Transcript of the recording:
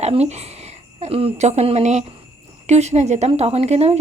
আমি যখন মানে টিউশনে যেতাম তখন কিন্তু আমি।